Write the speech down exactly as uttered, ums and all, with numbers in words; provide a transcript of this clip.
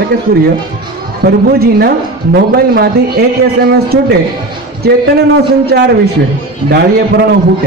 કે સૂર્ય. પ્રભુજીના મોબાઈલમાંથી એક એસએમએસ છૂટે, ચેતનનો સંચાર વિશ્વે, ડાળીએ પર્ણો ફૂટે.